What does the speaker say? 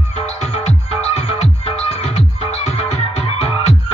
(no speech)